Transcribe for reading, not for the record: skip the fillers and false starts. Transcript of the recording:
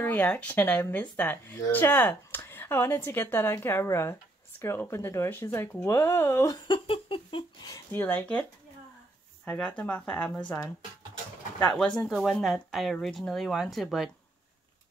Reaction. I missed that. Yeah. Cha, I wanted to get that on camera. This girl opened the door. She's like, whoa. Do you like it? Yeah. I got them off of Amazon. That wasn't the one that I originally wanted, but